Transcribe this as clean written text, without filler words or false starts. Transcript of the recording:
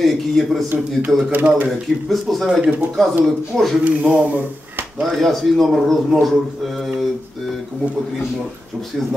Які є присутні телеканали, які безпосередньо показували кожен номер. Да, я свій номер розмножу, кому потрібно, щоб всі знали.